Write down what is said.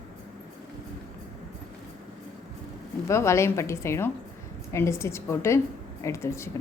இப்போ வளையம் பட்டி சைடும் 2 ஸ்டிச் போட்டு எடுத்து வச்சுக்கணும்.